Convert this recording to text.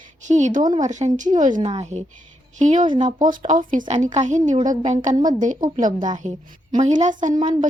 ही 2 वर्षांची योजना आहे. ही योजना पोस्ट ऑफिस आणि काही निवडक बँकांमध्ये उपलब्ध आहे. महिला सन्मान.